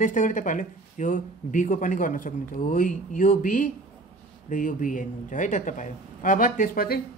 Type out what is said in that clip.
त्यस्तै गरी तपाईँहरूले यो बीको पनि गर्न सक्नुहुन्छ। हो, यो बी र यो बी हेर्नुहुन्छ है त तपाईँहरू। अब त्यसपछि।